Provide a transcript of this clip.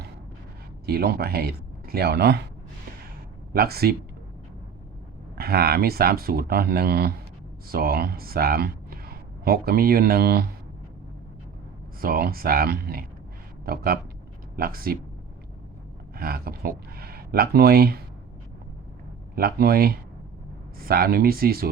ที่ลงไปให้แล้วเนาะหลักสิบหามีสามสูตรเนาะหนึ่ง สองสาม หกก็มีอยู่หนึ่ง สองสามนี่เท่ากับหลักสิบ หากับหกหลักหน่วย หลักหน่วย สามนี่มีสี่สูตร